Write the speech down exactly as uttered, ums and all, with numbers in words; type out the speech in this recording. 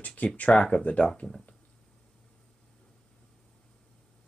To keep track of the document.